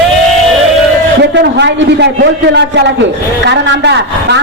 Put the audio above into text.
বেতন হয়নি বিধায় বলতে লজ্জা লাগে, কারণ আমরা।